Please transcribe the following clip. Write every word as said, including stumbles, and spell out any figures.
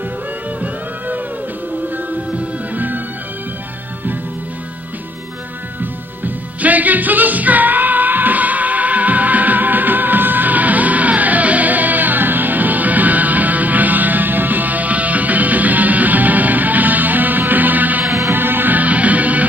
Take it to the sky.